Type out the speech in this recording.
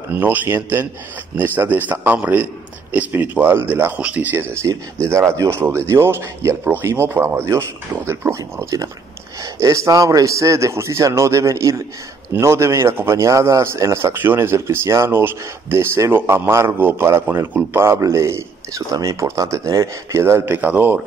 No sienten necesidad de esta hambre espiritual de la justicia, es decir, de dar a Dios lo de Dios y al prójimo, por amor a Dios, lo del prójimo, no tiene hambre. Esta hambre y sed de justicia no deben ir acompañadas en las acciones del cristianos de celo amargo para con el culpable. Eso también es importante, tener piedad del pecador.